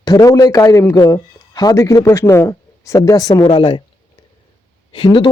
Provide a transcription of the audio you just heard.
ठरवलंय काय नेमकं, हा देखील प्रश्न सध्या समोर आला आहे. हिंदुत्व.